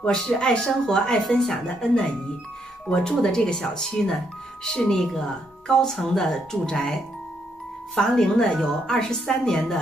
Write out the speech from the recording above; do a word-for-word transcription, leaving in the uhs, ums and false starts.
我是爱生活、爱分享的恩娜姨。我住的这个小区呢，是那个高层的住宅，房龄呢有二十三年的。